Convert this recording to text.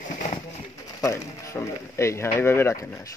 Fine, সুন্দর। এই হ্যাঁ, এইভাবে রাখেন। হ্যাঁ।